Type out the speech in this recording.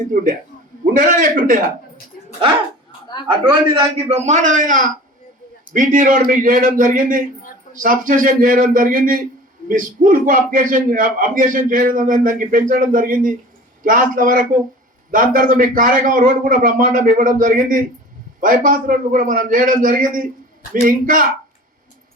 ఉండేనా లేకుండే? అటువంటి దానికి బ్రహ్మాండమైన బీటీ రోడ్ మీకు చేయడం జరిగింది, సబ్స్టేషన్ చేయడం జరిగింది, మీ స్కూల్కు అప్గ్రేషన్ చేయడం, దానికి పెంచడం జరిగింది క్లాసుల వరకు. దాని తర్వాత మీ కారేగాం రోడ్డు కూడా బ్రహ్మాండం ఇవ్వడం జరిగింది. బైపాస్ రోడ్లు కూడా మనం చేయడం జరిగింది. మీ ఇంకా.